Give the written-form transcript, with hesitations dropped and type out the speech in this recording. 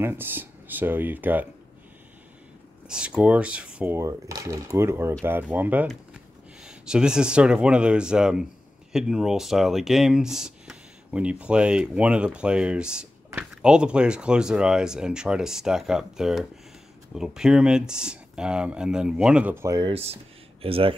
So you've got scores for if you're a good or a bad wombat. So this is sort of one of those hidden role style of games. When you play, one of the players, all the players close their eyes and try to stack up their little pyramids. And then one of the players is